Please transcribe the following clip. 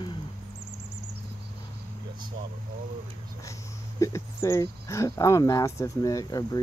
You got slobber all over yourself. See, I'm a Mastiff mix or breed.